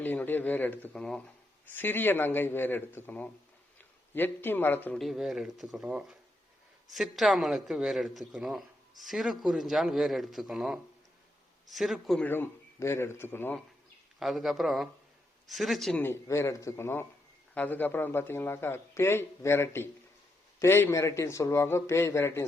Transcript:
வேர் எடுத்துக்கணும். சிறிய நங்கை வேர் எடுத்துக்கணும். எட்டி மரத்தினுடைய வேர் எடுத்துக்கணும். சிற்றாமனுக்கு வேர் எடுத்துக்கணும். சிறு குறிஞ்சான் வேர் எடுத்துக்கணும். சிறு குமிழும் வேர் எடுத்துக்கணும். அதுக்கப்புறம் சிறு சின்னி வேர் எடுத்துக்கணும். அதுக்கப்புறம் பார்த்தீங்கன்னாக்கா பேய் வெரட்டி, பேய் மிரட்டின்னு சொல்லுவாங்க, பேய் வெரட்டின்னு.